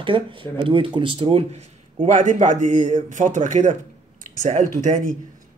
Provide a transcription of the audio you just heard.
كده؟ أدوية كوليسترول. وبعدين بعد فترة كده سألته تاني.